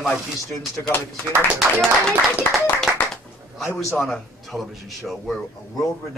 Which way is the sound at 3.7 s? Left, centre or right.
Centre.